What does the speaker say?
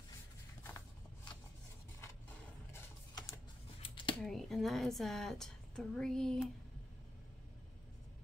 All right, and that is at 3.